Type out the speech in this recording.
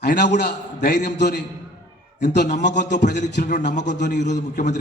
అయినా కూడా ధైర్యంతో, ఎంతో నమ్మకంతో, ప్రజలు ఇచ్చినటువంటి నమ్మకంతో ఈరోజు ముఖ్యమంత్రి.